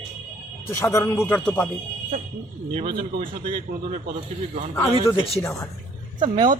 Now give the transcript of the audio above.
তো সাধারণ ভোটার তো পাবেই। নির্বাচন কমিশন থেকে কোনো ধরনের পদক্ষেপ গ্রহণ করা হয়েছে? আমি তো দেখছি না ওখানে। Sir, mayor.